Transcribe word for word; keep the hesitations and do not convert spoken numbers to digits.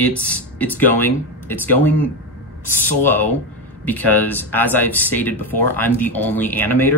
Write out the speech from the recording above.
It's, it's going, it's going slow because, as I've stated before, I'm the only animator.